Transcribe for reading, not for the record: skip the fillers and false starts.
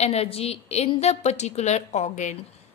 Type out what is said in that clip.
energy in the particular organ.